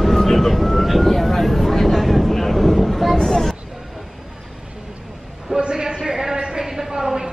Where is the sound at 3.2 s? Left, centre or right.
Left.